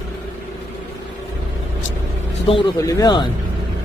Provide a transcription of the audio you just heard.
수동으로 돌리면.